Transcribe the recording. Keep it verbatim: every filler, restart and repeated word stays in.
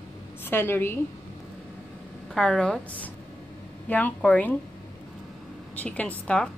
celery, carrots, young corn, chicken stock.